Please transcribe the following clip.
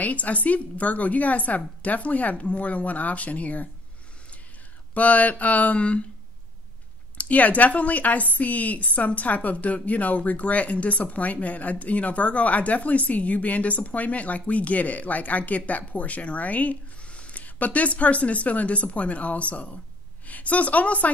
I see, Virgo, you guys have definitely have more than one option here. But yeah, definitely I see some type of, you know, regret and disappointment. You know, Virgo, I definitely see you being disappointment. Like, we get it. Like, I get that portion, right? But this person is feeling disappointment also. So it's almost like